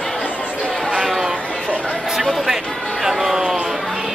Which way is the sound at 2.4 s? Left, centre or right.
Centre.